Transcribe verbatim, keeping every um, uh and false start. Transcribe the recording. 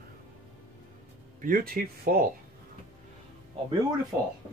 Beautiful. Oh, beautiful.